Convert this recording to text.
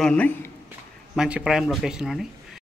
ఉన్నాయి. మంచి prime location అండి.